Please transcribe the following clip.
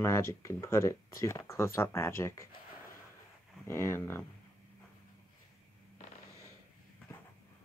Magic and put it to Close Up Magic. And.